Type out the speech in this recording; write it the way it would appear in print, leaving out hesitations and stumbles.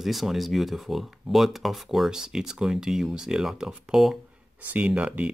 This one is beautiful, but of course it's going to use a lot of power, seeing that the